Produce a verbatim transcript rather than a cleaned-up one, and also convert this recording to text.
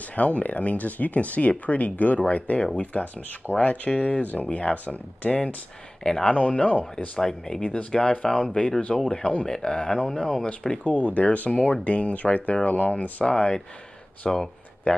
Helmet. I mean, just you can see it pretty good right there. We've got some scratches and we have some dents, and I don't know. It's like maybe this guy found Vader's old helmet. I don't know. That's pretty cool. There's some more dings right there along the side. So that.